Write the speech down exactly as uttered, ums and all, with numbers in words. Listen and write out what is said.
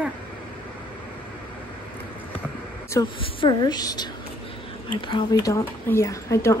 So first, I probably don't, yeah, I don't.